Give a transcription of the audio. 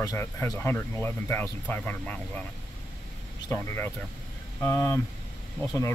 Has 111,500 miles on it. Just throwing it out there. Also noticed.